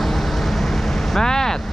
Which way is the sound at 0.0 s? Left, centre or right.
Centre.